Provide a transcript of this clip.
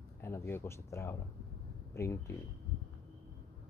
Ένα-δυο 24 ώρα πριν την.